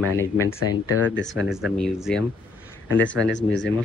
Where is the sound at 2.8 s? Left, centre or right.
Left.